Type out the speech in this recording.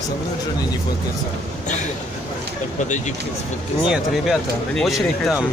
Со мной Джонни не фоткается. Так подойди к ним сфоткайся. Нет, ребята, очередь там.